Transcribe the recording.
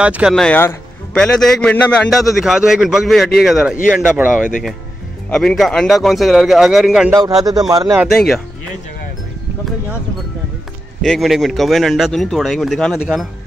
इलाज करना है यार। पहले तो एक मिनट ना, मैं अंडा तो दिखा दूं। एक मिनट बख्श भाई हटिएगा जरा। ये अंडा पड़ा हुआ है देखें। अब इनका अंडा कौन से कलर का, अगर इनका अंडा उठाते तो मारने आते हैं क्या? ये जगह है भाई, कब यहाँ से बढ़ते हैं भाई। एक मिनट, एक मिनट, कौवे ने अंडा तो नहीं तोड़ा? एक मिनट दिखाना दिखाना।